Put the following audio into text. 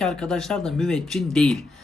Arkadaşlar da müveccin değil.